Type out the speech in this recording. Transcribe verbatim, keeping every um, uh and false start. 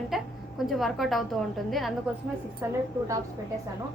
అంటే కొంచెం వర్కౌట్ అవుతూ ఉంటుంది. అందుకోసమే six hundred two tops పెట్టేశాను.